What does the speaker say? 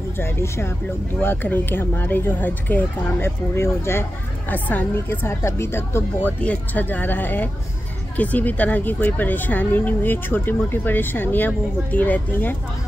गुजारिश है, आप लोग दुआ करें कि हमारे जो हज के काम है पूरे हो जाएं आसानी के साथ। अभी तक तो बहुत ही अच्छा जा रहा है, किसी भी तरह की कोई परेशानी नहीं हुई है। छोटी मोटी परेशानियां वो होती रहती हैं।